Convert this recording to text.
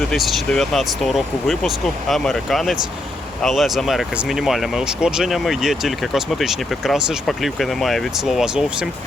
2019 року випуску, американець, але з Америки з мінімальними ушкодженнями, є тільки косметичні підкраси, шпаклівки немає від слова зовсім.